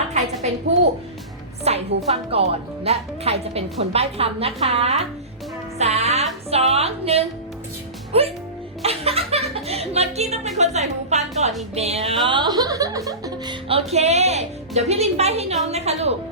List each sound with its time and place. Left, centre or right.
1.7 s speech: right
5.8 s music: right
6.5 s speech: right
8.8 s chuckle: right
10.6 s a woman's voice: right